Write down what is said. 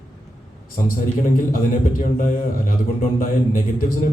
സംസാരിക്കണമെങ്കിൽ അതിനെപ്പറ്റി ഉണ്ടായ, അല്ല, അതുകൊണ്ടുണ്ടായ നെഗറ്റീവ്സിനെ.